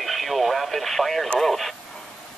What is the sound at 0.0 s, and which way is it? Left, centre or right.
Speech, centre.